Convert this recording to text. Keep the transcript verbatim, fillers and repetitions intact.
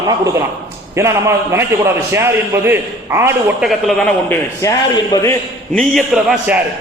கொடுக்கலாம். ஏன்னா நம்ம நினைக்க கூடாது, ஷேர் என்பது ஆடு ஒட்டகத்துல தானே உண்டு. ஷேர் என்பது நீயத்துல தான் ஷேர்.